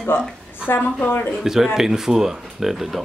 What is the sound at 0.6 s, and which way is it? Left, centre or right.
Speech, left.